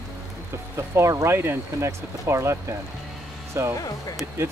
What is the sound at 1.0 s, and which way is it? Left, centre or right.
Speech, right.